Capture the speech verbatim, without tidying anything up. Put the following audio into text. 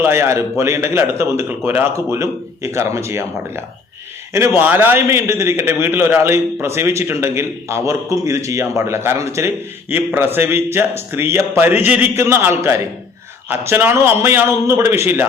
ആരും പോലെയുണ്ടെങ്കിൽ അടുത്ത ബന്ധുക്കൾക്ക് ഒരാൾക്ക് പോലും ഈ കർമ്മം ചെയ്യാൻ പാടില്ല. ഇനി വാലായ്മ ഉണ്ടെന്നിരിക്കട്ടെ, വീട്ടിൽ ഒരാൾ പ്രസവിച്ചിട്ടുണ്ടെങ്കിൽ അവർക്കും ഇത് ചെയ്യാൻ പാടില്ല. കാരണം എന്താ വെച്ചാൽ ഈ പ്രസവിച്ച സ്ത്രീയെ പരിചരിക്കുന്ന ആൾക്കാർ, അച്ഛനാണോ അമ്മയാണോ ഒന്നും ഇവിടെ വിഷയമില്ല.